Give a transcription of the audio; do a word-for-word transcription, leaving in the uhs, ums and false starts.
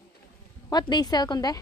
What they sell, kunde?